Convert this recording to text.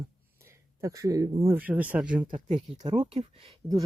Так що ми вже висаджуємо так декілька років. І дуже